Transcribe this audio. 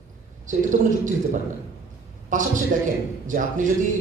So এটা তো কোনো যুক্তি হতে পারে না। পাশাপাশি দেখেন যে আপনি যদি